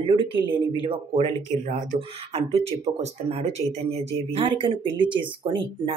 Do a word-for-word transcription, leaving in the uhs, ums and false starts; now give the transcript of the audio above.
అల్లుడికి లేని విలువ కోడలికి రాదు అంటూ చెప్పుకొస్తున్నాడు చైతన్య జేవి. నిహారికను పెళ్లి చేసుకొని నా.